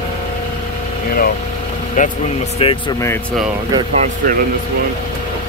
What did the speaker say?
You know, that's when mistakes are made, so I gotta concentrate on this one.